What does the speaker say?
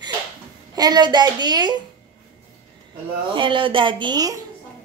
Hello, Daddy. Hello? Hello, Daddy.